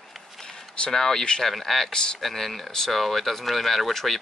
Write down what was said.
So now you should have an X, and then so it doesn't really matter which way you